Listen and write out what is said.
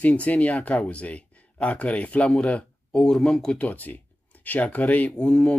Sfințenia cauzei, a cărei flamură o urmăm cu toții și a cărei un